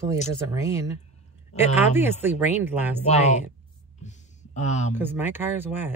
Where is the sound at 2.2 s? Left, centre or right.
Centre.